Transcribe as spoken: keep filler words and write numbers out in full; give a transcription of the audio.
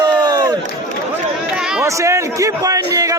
হোসেন কি পয়েন্ট নিয়ে গেল।